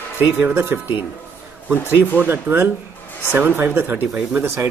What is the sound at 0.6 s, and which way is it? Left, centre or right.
Speech, right.